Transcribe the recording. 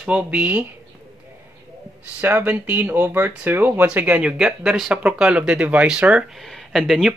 Will be 17 over 2. Once again, you get the reciprocal of the divisor, and then you